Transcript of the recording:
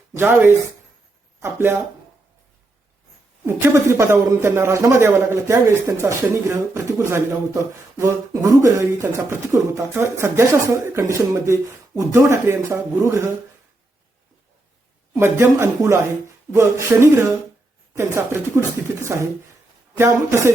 ज्यावेळेस आपल्या मुख्यमंत्री पदावरून त्यांना राजीनामा द्यावा लागला, त्यावेळेस त्यांचा शनिग्रह प्रतिकूल झालेला होता व गुरुग्रहही त्यांचा प्रतिकूल होता. सध्याच्या कंडिशनमध्ये उद्धव ठाकरे यांचा गुरुग्रह मध्यम अनुकूल आहे व शनिग्रह त्यांचा प्रतिकूल स्थितीतच आहे. तसेच.